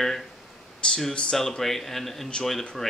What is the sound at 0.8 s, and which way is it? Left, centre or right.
Speech, left.